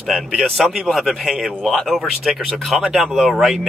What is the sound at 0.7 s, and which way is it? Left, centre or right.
Speech, centre.